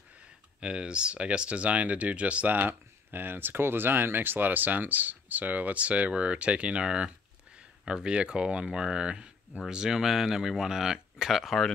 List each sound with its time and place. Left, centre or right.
0.6 s speech: centre
2.5 s speech: right; by 11.7 s centre